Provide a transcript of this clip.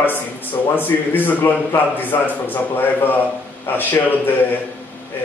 Pricing. So once you, this is a glowing plant design, for example, I have a shared.